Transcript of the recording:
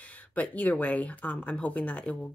But either way, I'm hoping that it will